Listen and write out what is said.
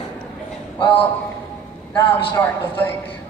Well, now I'm starting to think.